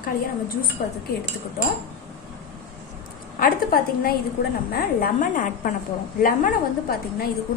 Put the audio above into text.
தக்காளியை நம்ம ஜூஸ் போடுறதுக்கு எடுத்துக்கிட்டோம். அடுத்து பார்த்தீங்கன்னா இது கூட நம்ம லெமன் ஆட் பண்ண போகிறோம். லெமனை வந்து பார்த்தீங்கன்னா இது கூட